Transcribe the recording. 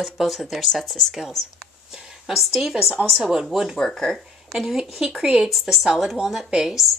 With both of their sets of skills. Now, Steve is also a woodworker, and he creates the solid walnut base.